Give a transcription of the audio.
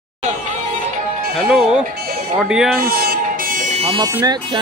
Hello audience, हम अपने।